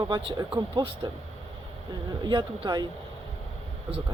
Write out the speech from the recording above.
Kompostem. Ja tutaj z okazji.